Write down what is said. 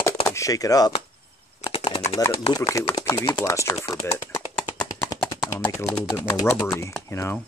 and shake it up and let it lubricate with PB Blaster for a bit. I'll make it a little bit more rubbery, you know.